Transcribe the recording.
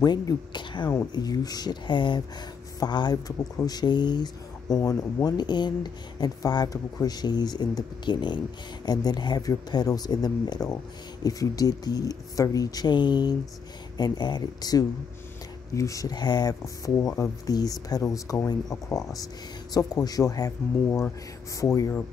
When you count, you should have 5 double crochets on one end and 5 double crochets in the beginning, and then have your petals in the middle. If you did the 30 chains and added 2, you should have 4 of these petals going across. So of course you'll have more for your